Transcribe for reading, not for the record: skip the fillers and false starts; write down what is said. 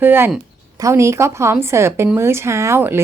พื่อนๆ เท่านี้ก็พร้อมเสิร์ฟเป็นมื้อเช้าหรือ